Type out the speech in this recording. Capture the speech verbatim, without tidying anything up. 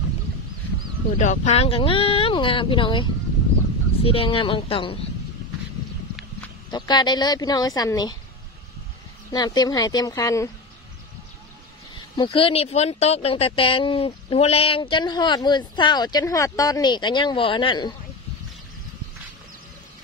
ดูดอกพางก็งามงามพี่น้องเอ้ย สีแดงงามอ่องตอง ตกกาได้เลยพี่น้องเอ้ยซ้ำนี่ น้ำเต็มหายเต็มคัน เมื่อคืนนี้ฝนตกตั้งแต่แตงหัวแรงจนหอดมือเช้าจนหอดตอนนี้ก็ยังบ่นั่น